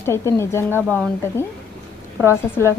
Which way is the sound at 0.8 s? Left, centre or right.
Centre.